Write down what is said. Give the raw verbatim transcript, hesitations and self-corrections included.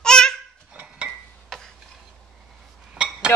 No.